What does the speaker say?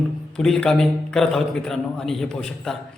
पुढील कामे करत आहोत मित्रांनो. आणि हे पाहू शकता.